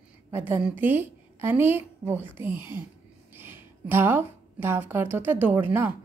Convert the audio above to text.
वदंती अनेक बोलते हैं। धाव, धाव का अर्थ होता है दौड़ना।